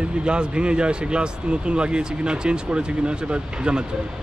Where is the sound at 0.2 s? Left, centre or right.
Right.